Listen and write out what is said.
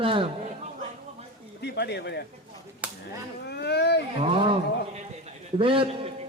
แต้ม ที่ประเดี๋ยวไปเนี่ย พร้อม11